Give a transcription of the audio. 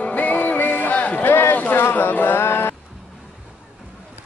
秘密别想了。